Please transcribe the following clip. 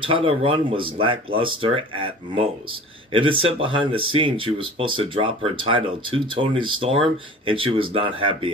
Title run was lackluster at most. It is said behind the scenes she was supposed to drop her title to Toni Storm, and she was not happy.